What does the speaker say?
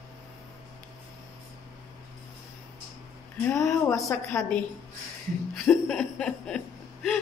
Ah, wasak hadi.